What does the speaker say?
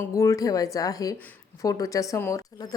गूळ ठेवायचा आहे फोटोच्या समोर. चला.